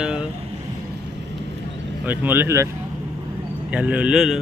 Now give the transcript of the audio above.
Wis mulih, Lur. Ya lho.